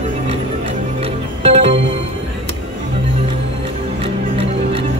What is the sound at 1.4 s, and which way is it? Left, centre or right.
Music, right.